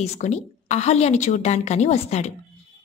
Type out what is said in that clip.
తీసుకుని అహల్యని చూడ్డానికని వస్తాడు.